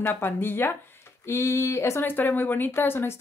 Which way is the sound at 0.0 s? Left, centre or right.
Left.